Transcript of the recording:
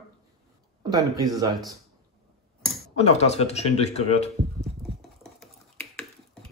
Und eine Prise Salz. Und auch das wird schön durchgerührt.